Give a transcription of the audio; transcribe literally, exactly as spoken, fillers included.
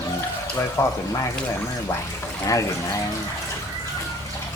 ลอยคอขึ้นมาคือว่ามันไหวหาเหรียญหาหยัง